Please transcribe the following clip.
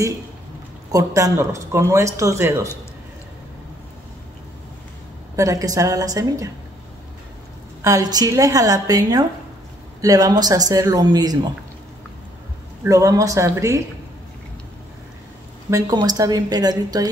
Y cortándolos con nuestros dedos para que salga la semilla. Al chile jalapeño le vamos a hacer lo mismo. Lo vamos a abrir. ¿Ven cómo está bien pegadito ahí?